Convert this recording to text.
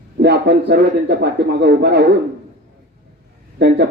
हे आपण सर्व त्यांच्या पाठीमागं उभं राहून त्यांच्या.